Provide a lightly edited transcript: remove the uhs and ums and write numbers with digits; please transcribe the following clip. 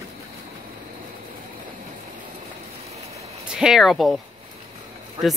Terrible.